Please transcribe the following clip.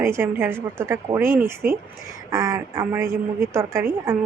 এই যে আমি ঢেঁড়স ভর্তাটা করেই নিছি। আর আমার এই যে মুরগির তরকারি আমি।